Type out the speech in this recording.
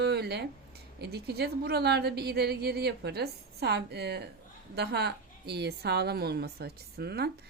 Böyle dikeceğiz. Buralarda bir ileri geri yaparız. Daha iyi sağlam olması açısından.